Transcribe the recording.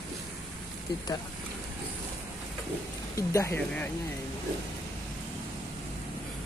Tidak indah ya kayaknya ya ini.